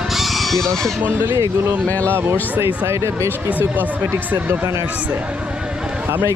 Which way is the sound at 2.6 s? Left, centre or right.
Right.